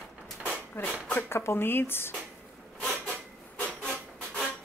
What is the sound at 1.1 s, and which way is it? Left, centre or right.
A woman's voice, left.